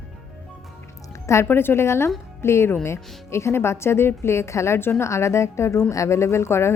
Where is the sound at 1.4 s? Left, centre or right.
Left.